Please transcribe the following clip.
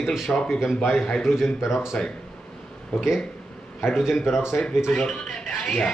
Shop you can buy hydrogen peroxide. Okay, hydrogen peroxide, which is a yeah.